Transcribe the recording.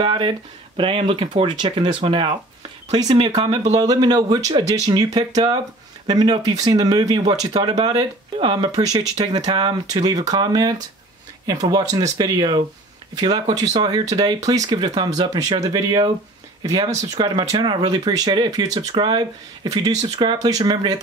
About it, but I am looking forward to checking this one out. Please leave me a comment below. Let me know which edition you picked up. Let me know if you've seen the movie and what you thought about it. I appreciate you taking the time to leave a comment and for watching this video. If you like what you saw here today, please give it a thumbs up and share the video. If you haven't subscribed to my channel, I really appreciate it if you'd subscribe. If you do subscribe, please remember to hit